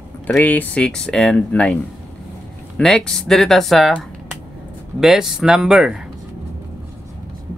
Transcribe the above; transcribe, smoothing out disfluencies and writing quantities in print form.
3, 6, and 9. Next, dirita sa best number.